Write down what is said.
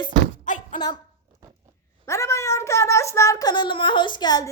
Ay anam. Merhaba arkadaşlar, kanalıma hoş geldiniz.